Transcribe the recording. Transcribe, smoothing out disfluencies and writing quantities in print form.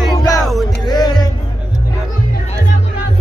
Ungaondirere.